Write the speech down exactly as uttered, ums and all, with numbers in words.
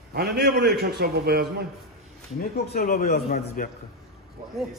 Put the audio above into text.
Hani niye buraya Köksal Baba yazmayın? Niye Köksal Baba yazmadınız bu yoqqa?